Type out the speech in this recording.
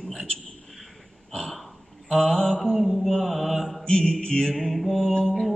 来做啊，阿母啊，已经无。